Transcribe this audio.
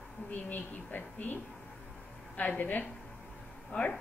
पुदीने की पत्ती, अदरक और।